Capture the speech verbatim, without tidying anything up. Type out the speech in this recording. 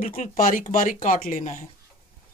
बिल्कुल बारीक बारीक काट लेना है।